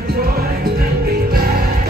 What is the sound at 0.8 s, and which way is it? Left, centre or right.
Music, right.